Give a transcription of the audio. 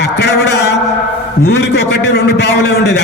అక్కడ కూడా ఊరికి 1-2 బావులే ఉండేది.